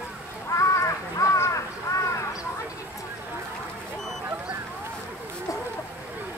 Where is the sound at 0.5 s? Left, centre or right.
Left.